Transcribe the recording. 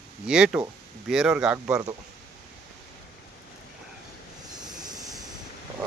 ಏಟು ಬೇರೆಯವ್ರಿಗೆ ಆಗಬಾರ್ದು.